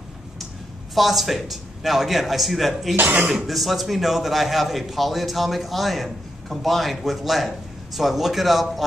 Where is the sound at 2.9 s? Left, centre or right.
Right.